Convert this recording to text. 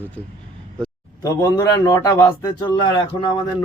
তো বন্ধুরা 9টা বাজতে চললো আর এখন আমাদের।